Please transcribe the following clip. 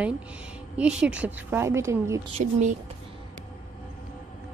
You should subscribe it and you should make.